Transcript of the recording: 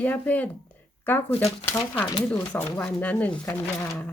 ยเพศ ก็ครูจะเขาผ่านให้ดู2 วันนะ1 กันยา